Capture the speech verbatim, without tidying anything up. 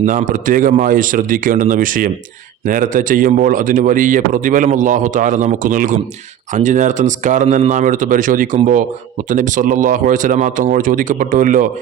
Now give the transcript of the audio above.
നാം പ്രത്യേകമായി ശ്രദ്ധിക്കേണ്ടുന്ന വിഷയം. നേരത്തെ ചെയ്യുമ്പോൾ അതിന് വലിയ പ്രതിഫലം അല്ലാഹു തആല നമുക്ക് നൽകും. അഞ്ച് നേരത്തെ നിസ്കാരം തന്നെ നാം എടുത്ത് പരിശോധിക്കുമ്പോൾ മുത്തുനബി സല്ലല്ലാഹു അലൈഹി വസല്ലമ തങ്ങളോട് ചോദിക്കപ്പെട്ടുവല്ലോ.